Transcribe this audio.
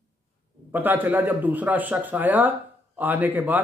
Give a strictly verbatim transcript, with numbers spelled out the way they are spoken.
पता चला जब दूसरा शख्स आया, आने के बाद।